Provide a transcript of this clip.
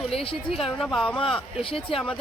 চলে এসেছি, কেননা বাবা মা এসেছে আমাদের।